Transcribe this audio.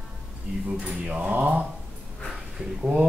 이 부분이요. 그리고